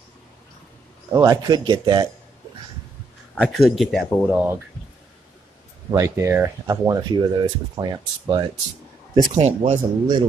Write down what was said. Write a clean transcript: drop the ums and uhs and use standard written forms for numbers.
Oh, I could get that. I could get that bulldog right there. I've won a few of those with clamps, but this clamp was a little